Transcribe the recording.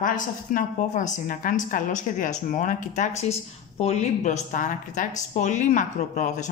Πάρεις αυτή την απόφαση, να κάνεις καλό σχεδιασμό, να κοιτάξεις πολύ μπροστά, να κοιτάξεις πολύ μακροπρόθεσμα.